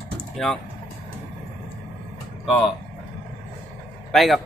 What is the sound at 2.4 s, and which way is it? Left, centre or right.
Speech, centre.